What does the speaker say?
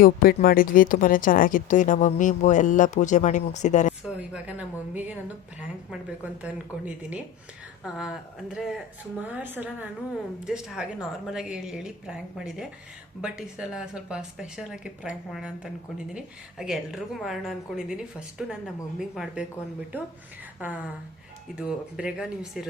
ಉಪ್ಪಿಟ್ಟು ಮಾಡಿದ್ವಿ, ತುಂಬಾ ಚೆನ್ನಾಗಿತ್ತು. ಇನ್ನು ಮಮ್ಮಿ ಎಲ್ಲ ಪೂಜೆ ಮಾಡಿ ಮುಗಿಸಿದ್ದಾರೆ. ಸೊ ಇವಾಗ ನಮ್ಮ ಮಮ್ಮಿಗೆ ನಾನು ಪ್ರ್ಯಾಂಕ್ ಮಾಡಬೇಕು ಅಂತ ಅಂದ್ಕೊಂಡಿದ್ದೀನಿ. ಅಂದರೆ ಸುಮಾರು ಸಲ ನಾನು ಜಸ್ಟ್ ಹಾಗೆ ನಾರ್ಮಲಾಗಿ ಹೇಳಿ ಹೇಳಿ ಪ್ರ್ಯಾಂಕ್ ಮಾಡಿದೆ. ಬಟ್ ಈ ಸಲ ಸ್ವಲ್ಪ ಸ್ಪೆಷಲಾಗಿ ಪ್ರ್ಯಾಂಕ್ ಮಾಡೋಣ ಅಂತ ಅಂದ್ಕೊಂಡಿದ್ದೀನಿ. ಹಾಗೆ ಎಲ್ರಿಗೂ ಮಾಡೋಣ ಅಂದ್ಕೊಂಡಿದ್ದೀನಿ. ಫಸ್ಟು ನಾನು ನಮ್ಮ ಮಮ್ಮಿಗೆ ಮಾಡಬೇಕು ಅಂದ್ಬಿಟ್ಟು ಇದು ಬ್ರೆಗಾ ನ್ಯೂಸ್ ಇರುತ್ತೆ.